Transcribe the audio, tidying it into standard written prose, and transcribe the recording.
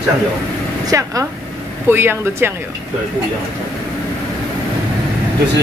酱油。酱啊，不一样的酱油。对，不一样的酱油，就是。